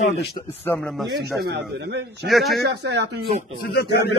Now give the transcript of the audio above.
İstəmirəm mən sizin Niyə işləməli deyiləm? Niyə ki? Şəxsi həyatın yoxdur. Sizə tərbiyə.